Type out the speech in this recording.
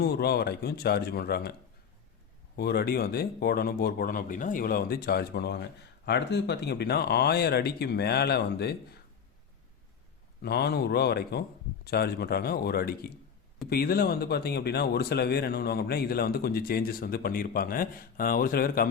300 ரூபா வரைக்கும் சார்ஜ் பண்ணுறாங்க. ஒரு அடி வந்து போடணும், போர் போடணும் அப்படின்னா இவ்வளோ வந்து சார்ஜ் பண்ணுவாங்க. அடுத்தது பார்த்திங்க அப்படின்னா 1000 அடிக்கு மேலே வந்து 400 ரூபா வரைக்கும் சார்ஜ் பண்ணுறாங்க ஒரு அடிக்கு. இப்போ இதில் வந்து பார்த்திங்க அப்படின்னா ஒரு சில பேர் என்ன பண்ணுவாங்க அப்படின்னா இதில் வந்து கொஞ்சம் சேஞ்சஸ் வந்து பண்ணியிருப்பாங்க. ஒரு சில பேர்.